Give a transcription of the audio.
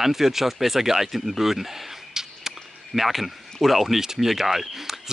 Landwirtschaft besser geeigneten Böden. Merken oder auch nicht, mir egal.